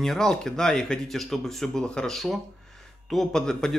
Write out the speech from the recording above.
Минералке, да, и хотите, чтобы все было хорошо, то